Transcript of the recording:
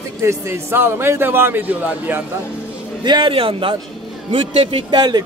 Desteği sağlamaya devam ediyorlar bir yandan. Diğer yandan müttefiklerle